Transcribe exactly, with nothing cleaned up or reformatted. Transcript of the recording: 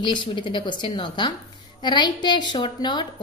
English മീഡിയത്തിന്റെ question നോക്കാം. Write a short note.